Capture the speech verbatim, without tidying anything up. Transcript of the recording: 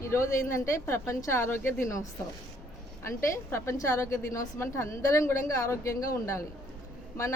ఈరోజు ఏంటంటే ప్రపంచ ఆరోగ్య దినోత్సవం. అంటే ప్రపంచ ఆరోగ్య దినోత్సవం అంటే అందరం కూడా ఆరోగ్యంగా ఉండాలి. మన.